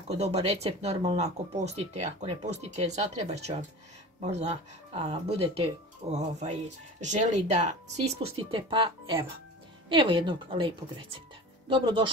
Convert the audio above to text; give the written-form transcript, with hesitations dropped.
Dobar recept, normalno ako postite, ako ne postite, zatreba će vam. Možda budete želi da se ispustite, pa evo. Evo jednog lepog recepta. Dobrodošli.